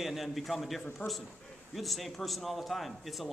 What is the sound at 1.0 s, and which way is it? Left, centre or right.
Speech, left.